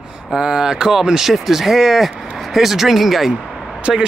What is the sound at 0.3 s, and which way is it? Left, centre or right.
Speech, centre.